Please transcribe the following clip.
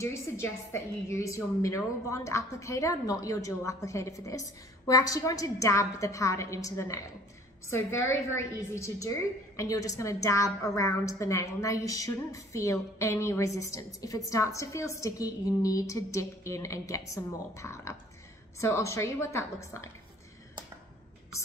Do suggest that you use your mineral bond applicator, not your dual applicator for this. We're actually going to dab the powder into the nail. So very, very easy to do, and you're just going to dab around the nail. Now you shouldn't feel any resistance. If it starts to feel sticky, you need to dip in and get some more powder. So I'll show you what that looks like.